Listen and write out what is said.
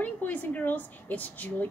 Morning, boys and girls. It's Julie.